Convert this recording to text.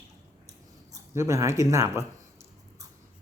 เดี๋ยวไปหากินน้ำก่อน